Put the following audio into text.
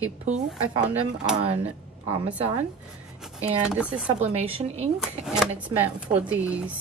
Hiipoo. I found them on Amazon, and this is sublimation ink, and it's meant for these